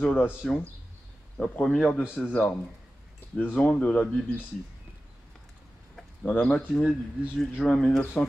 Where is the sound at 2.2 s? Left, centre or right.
Left.